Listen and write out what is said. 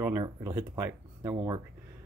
On there, it'll hit the pipe. That won't work.